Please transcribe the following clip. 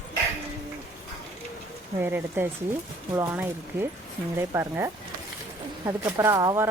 வேறு எடுத்தாச்சு. இவ்வளோ ஆணம் இருக்குது, நீங்களே பாருங்கள். அதுக்கப்புறம் ஆவாரம்.